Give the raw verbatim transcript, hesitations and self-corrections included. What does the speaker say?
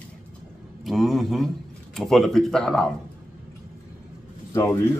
Mm-hmm. For the fifty-five dollars. So yeah.